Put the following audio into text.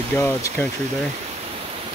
God's country there.